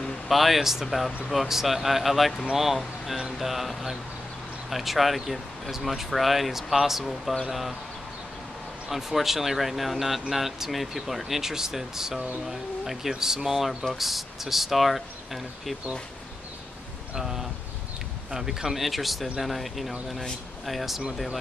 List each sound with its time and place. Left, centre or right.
0.3 s speech: centre
8.8 s speech: centre
13.5 s speech: centre
17.2 s speech: centre